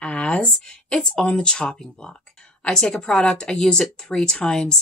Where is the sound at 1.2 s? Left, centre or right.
Left.